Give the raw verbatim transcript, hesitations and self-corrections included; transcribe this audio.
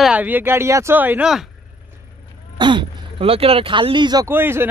हामी एक गाडी यहाँ छ होइन। ल केटाहरू खाली छ, कोही छैन।